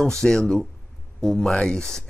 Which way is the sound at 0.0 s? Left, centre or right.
Centre.